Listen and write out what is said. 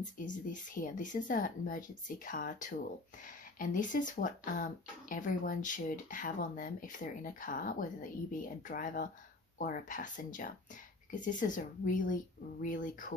Is this here. This is an emergency car tool, and this is what everyone should have on them if they're in a car, whether you be a driver or a passenger, because this is a really, really cool.